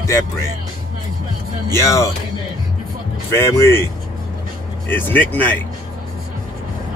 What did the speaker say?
That bread. Yo, family, it's Nick Night.